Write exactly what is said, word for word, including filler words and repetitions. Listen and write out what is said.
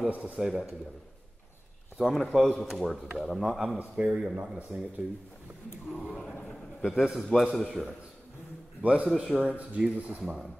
Us to say that together. So I'm gonna close with the words of that. I'm not, I'm gonna spare you. I'm not gonna sing it to you. But this is Blessed Assurance. Blessed assurance, Jesus is mine.